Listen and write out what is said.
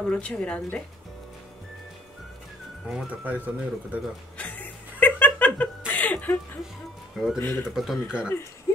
Brocha grande. Vamos a tapar esto negro que está acá. Me voy a tener que tapar toda mi cara.